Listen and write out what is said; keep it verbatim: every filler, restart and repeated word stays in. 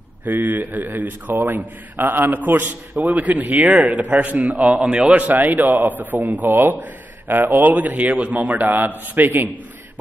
who, who, who was calling. Uh, and of course, we, we couldn't hear the person on the other side of the phone call. Uh, all we could hear was Mum or Dad speaking.